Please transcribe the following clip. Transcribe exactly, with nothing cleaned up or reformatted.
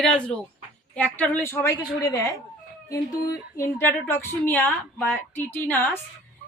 Virus রোগ একটার হলে সবাইকে ছড়িয়ে দেয়, কিন্তু এন্টারোটক্সিমিয়া বা টিটিনাস।